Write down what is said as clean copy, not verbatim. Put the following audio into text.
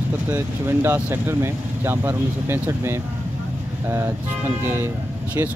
वक्त चविंडा सेक्टर में, जहाँ पर 1965 में दुश्मन के 600।